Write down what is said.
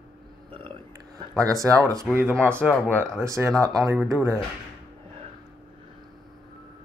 Like I said, I would have squeezed it myself, but they said not don't even do that.